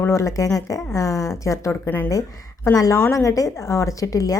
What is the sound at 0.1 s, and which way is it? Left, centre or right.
Speech, left.